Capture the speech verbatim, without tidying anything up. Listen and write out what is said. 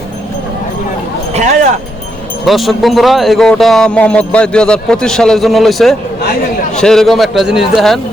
দর্শক বন্ধুরা, এই গরুটা মোহাম্মদ ভাই দুই হাজার পঁচিশ সালের জন্য লইছে। সেই রকম একটা জিনিস দেখেন।